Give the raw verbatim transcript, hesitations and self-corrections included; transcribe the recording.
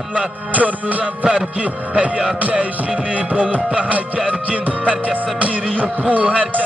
Görmürəm fərqi, həyat dəyişilib, olub daha gərgin. Hər kəsə bir yuxu, hər kəs.